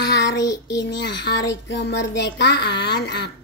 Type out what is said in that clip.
Hari ini hari kemerdekaan.